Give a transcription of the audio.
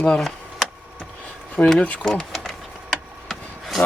Зараз. Хвилючку.